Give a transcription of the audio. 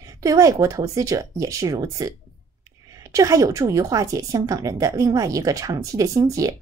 对外国投资者也是如此。这还有助于化解香港人的另外一个长期的心结。